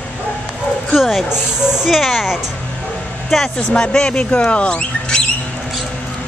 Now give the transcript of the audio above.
Good sit. This is my baby girl.